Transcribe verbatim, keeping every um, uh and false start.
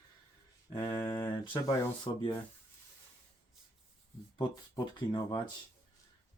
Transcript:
E, trzeba ją sobie pod, podklinować.